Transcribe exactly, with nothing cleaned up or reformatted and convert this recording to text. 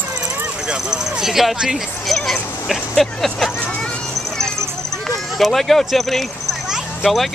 I got mine. You got T? Don't let go, Tiffany. Don't let go.